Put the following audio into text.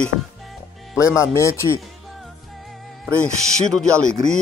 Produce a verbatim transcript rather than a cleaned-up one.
Plenamente preenchido de alegria.